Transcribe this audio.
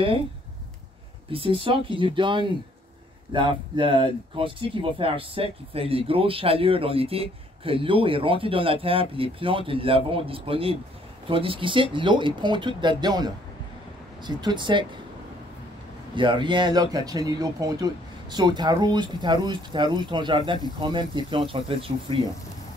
Puis c'est ça qui nous donne quand c'est qui va faire sec, qui fait des grosses chaleurs dans l'été, que l'eau est rentrée dans la terre, puis les plantes l'avont disponible. Tandis qu'ici, l'eau est pas toute là-dedans, là. C'est tout sec. Il n'y a rien là qui a tenu l'eau pantoute. So, t'arroses, puis t'arroses, puis t'arroses ton jardin, puis quand même tes plantes sont en train de souffrir.